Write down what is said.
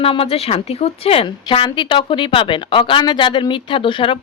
নামাজে শান্তি খুঁজছেন? শান্তি তখনই পাবেন অকারণে যাদের মিথ্যা দোষারোপ।